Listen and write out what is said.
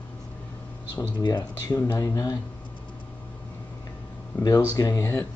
This one's going to be out of 299. Bills getting a hit.